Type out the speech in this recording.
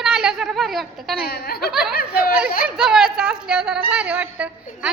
आल्यावर जरा भारी वाटतं का नाही? जवळच असल्यावर जरा भारी वाटतं.